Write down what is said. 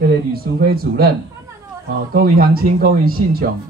这个吕淑妃主任，各位乡亲、各位信众。